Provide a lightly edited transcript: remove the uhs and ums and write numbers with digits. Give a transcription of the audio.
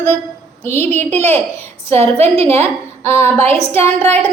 ഈ വീട്ടിലെ സെർവൻറ്റിന് ബൈസ്റ്റാൻഡറായിട്ട്.